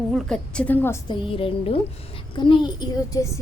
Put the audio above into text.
పువ్వులు ఖచ్చితంగా వస్తాయి ఈ రెండు. కానీ ఇది వచ్చేసి.